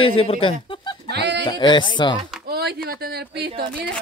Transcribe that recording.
Sí, porque. Eso. Hoy sí va a tener pisto, mire.